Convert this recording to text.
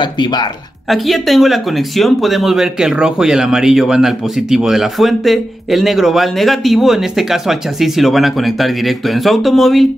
Activarla. Aquí ya tengo la conexión, podemos ver que el rojo y el amarillo van al positivo de la fuente, el negro va al negativo, en este caso al chasis si lo van a conectar directo en su automóvil.